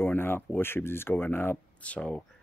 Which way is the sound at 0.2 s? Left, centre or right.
Left.